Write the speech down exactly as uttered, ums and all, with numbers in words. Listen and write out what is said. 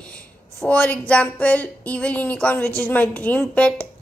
For example, Evil Unicorn, which is my dream pet.